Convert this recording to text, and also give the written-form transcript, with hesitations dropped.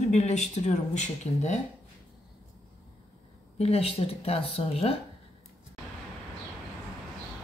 Birleştiriyorum bu şekilde. Birleştirdikten sonra.